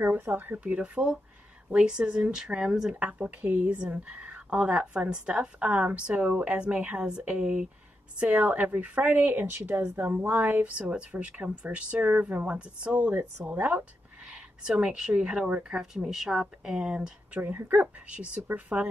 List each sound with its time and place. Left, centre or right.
0.1 s a woman's voice: right
0.7 s a woman's voice: centre
3.0 s a woman's voice: right
12.1 s a woman's voice: right
12.4 s a woman's voice: right
14.8 s a woman's voice: centre
15.7 s speech: centre
17.4 s speech: right
18.1 s a woman's voice: right